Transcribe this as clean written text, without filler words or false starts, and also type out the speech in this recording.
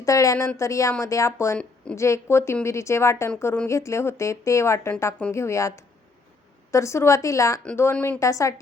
तळल्यानंतर यामध्ये आपण जे कोथिंबिरीचे वाटण करून घेतले होते ते वाटण टाकून घेऊयात. तर सुरुवातीला 2 मिनिटांसाठी.